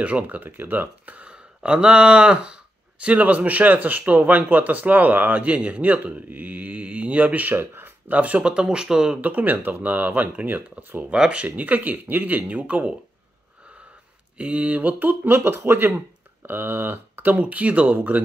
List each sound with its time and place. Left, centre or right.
0.0 s speech: right
9.2 s speech: right
11.1 s speech: right
14.3 s speech: right